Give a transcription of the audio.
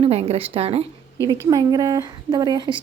ഭയങ്കര ഇഷ്ടമാണ്. ഇവയ്ക്കും ഭയങ്കര എന്താ പറയുക.